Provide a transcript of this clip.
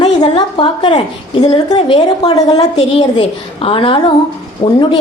இதெல்லாம் பார்க்குறேன், இதில் இருக்கிற வேறுபாடுகள்லாம் தெரியறது. ஆனாலும் உன்னுடைய